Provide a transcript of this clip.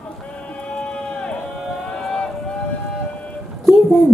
9番。